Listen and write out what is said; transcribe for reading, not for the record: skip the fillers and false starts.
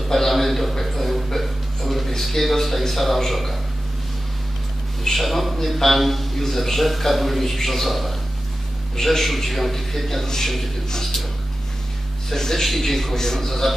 Parlamentu Europejskiego Stanisława Ożoga. Szanowny Pan Józef Rzepka, burmistrz Brzozowa. Rzeszów, 9 kwietnia 2015 rok. Serdecznie dziękuję za